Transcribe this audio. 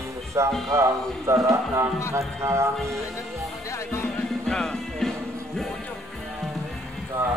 สังฆังสรณังคัจฉามิ